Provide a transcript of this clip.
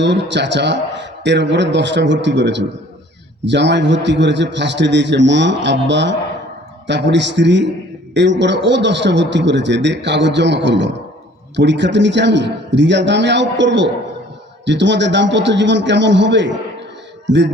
চাচা, এরকম করে 10টা ভর্তি করেছিল। জামাই ভর্তি করেছে, ফার্স্টে দিয়েছে মা, আব্বা, তারপরে স্ত্রী, এরকম করে ও 10টা ভর্তি করেছে। দিয়ে কাগজ জমা করলো। পরীক্ষা তো নিচে আমি, রেজাল্ট আমি আউট করবো যে তোমাদের দাম্পত্য জীবন কেমন হবে।